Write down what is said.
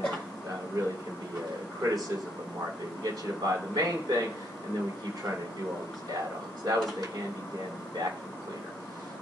Really can be a criticism of marketing. Get you to buy the main thing, and then we keep trying to do all these add-ons. That was the handy-dandy vacuum cleaner.